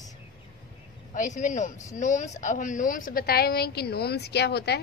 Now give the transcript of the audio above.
और इसमें नोम्स, अब हम नोम्स बताए हुए हैं कि नोम्स क्या होता है।